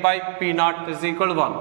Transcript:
By P naught is equal 1.